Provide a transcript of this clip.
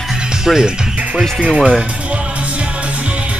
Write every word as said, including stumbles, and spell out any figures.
Brilliant. Wasting away.